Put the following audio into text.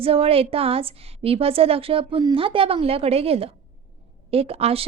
जवळ येताच विभाचं लक्ष पुन्हा त्या बंगल्याकडे गेलं. एक आशा.